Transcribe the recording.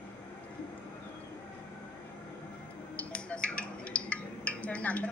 చూడండి, అందరూ.